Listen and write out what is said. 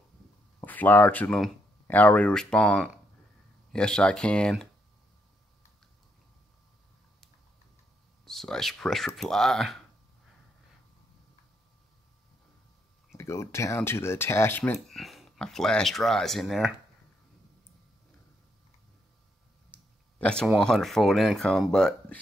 A flyer to them. I already respond. Yes, I can. So I press reply. I go down to the attachment. My flash drive's in there. That's a 100-fold income, but